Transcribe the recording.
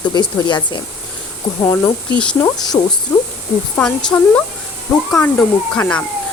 ছদ্মবেশ ধরিয়াছে। ঘন কৃষ্ণ শ্মশ্রু গুফাচ্ছন্ন প্রকাণ্ড মুখখানা।